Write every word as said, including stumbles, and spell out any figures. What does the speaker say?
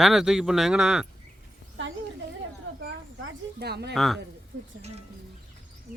Banner தூக்கி போடணும் எங்கண்ணா? தண்ணி வருது, எதுல எடுத்துட்டு வாப்பா, ராஜி. ஆ.